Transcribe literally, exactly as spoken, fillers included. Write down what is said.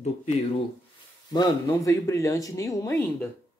Do Peru. Mano, não veio brilhante nenhuma ainda.